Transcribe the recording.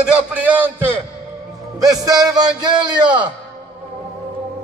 Pliante, vestea Evanghelia.